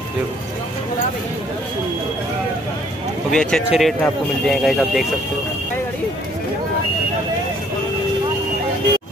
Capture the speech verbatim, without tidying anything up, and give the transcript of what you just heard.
देखो वो भी अच्छे अच्छे रेट में आपको मिल जाएगा गाइस, आप देख सकते हो।